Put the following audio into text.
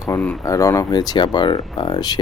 এখন রওনা হয়েছি আবার।